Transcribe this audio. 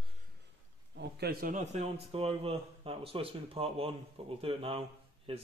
Okay, so another thing I want to go over that was supposed to be in the part one, but we'll do it now, is